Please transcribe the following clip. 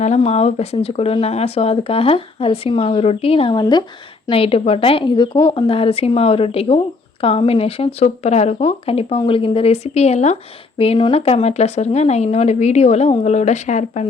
அதனால் மாவு பிசைஞ்சு கொடுன்னாங்க. ஸோ அதுக்காக அரிசி மாவு ரொட்டி நான் வந்து நைட்டு போட்டேன். இதுக்கும் அந்த அரிசி மாவு ரொட்டிக்கும் காம்பினேஷன் சூப்பராக இருக்கும். கண்டிப்பாக உங்களுக்கு இந்த ரெசிபியெல்லாம் வேணும்னா கமெண்ட்டில் சொல்லுங்கள். நான் என்னோடய வீடியோவில் உங்களோட ஷேர் பண்ணுறேன்.